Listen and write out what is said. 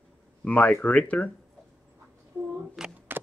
Mike Richter.